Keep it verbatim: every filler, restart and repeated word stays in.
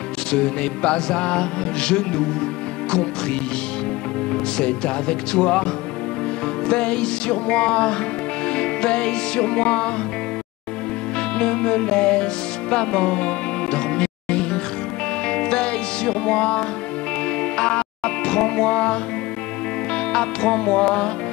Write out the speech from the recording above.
Ce n'est pas à genoux compris, c'est avec toi. Veille sur moi, veille sur moi, ne me laisse pas m'endormir. Veille sur moi, apprends-moi, apprends-moi.